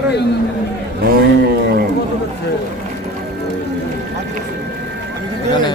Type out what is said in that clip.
এখানে।